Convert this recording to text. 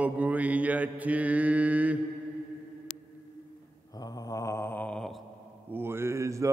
Sobriety.